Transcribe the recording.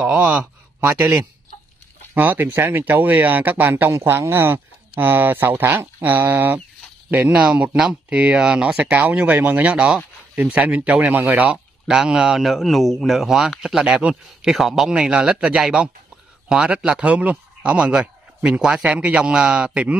Có hoa chơi liền. Đó, tím sen Vĩnh Châu thì các bạn trồng khoảng 6 tháng đến 1 năm thì nó sẽ cao như vậy mọi người nhé. Đó, tím sen Vĩnh Châu này mọi người đó, đang nở nụ nở hoa rất là đẹp luôn. Cái khóm bông này là rất là dày bông, hoa rất là thơm luôn. Đó mọi người, mình qua xem cái dòng tím.